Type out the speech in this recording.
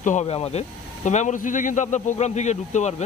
হবে আমাদের। তো মেমোরি সুইচে কিন্তু আপনার প্রোগ্রাম থেকে ঢুকতে পারবেন।